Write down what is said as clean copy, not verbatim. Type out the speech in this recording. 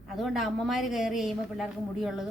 അതുകൊണ്ട് അമ്മമാർ കെയർ ചെയ്യുമ്പോൾ പിള്ളേർക്ക് മുടിയുള്ളതും.